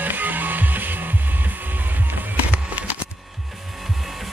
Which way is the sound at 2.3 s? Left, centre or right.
Right.